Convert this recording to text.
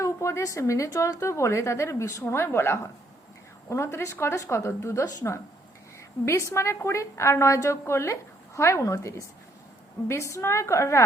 উপদেশ মেনে চলত বলে তাদের বিষ্ণয় বলা হয়। 29 কদশ কত? 2 10 9। 20 মানে 20 আর 9 যোগ করলে হয় 29। বিষ্ণয়রা।